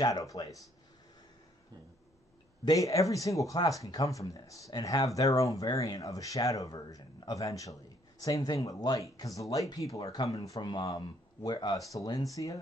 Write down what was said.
Shadow place. Every single class can come from this and have their own variant of a shadow version eventually. Same thing with light, because the light people are coming from where Silencia.